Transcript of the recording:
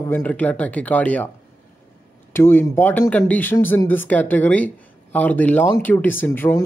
Ventricular tachycardia. Two important conditions in this category are the long QT syndrome.